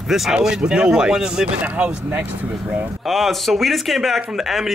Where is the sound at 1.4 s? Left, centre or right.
Right.